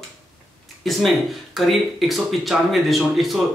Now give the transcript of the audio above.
इसमें करीब 195 देशों,